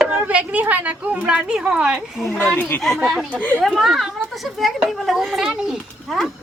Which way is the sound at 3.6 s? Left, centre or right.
Centre.